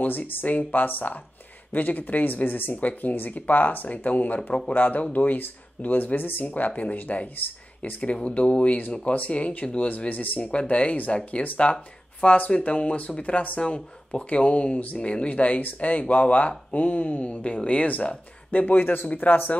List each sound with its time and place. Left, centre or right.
0.0 s speech: left
10.4 s speech: left
13.6 s speech: left